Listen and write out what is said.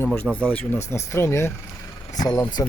Można znaleźć u nas na stronie salon.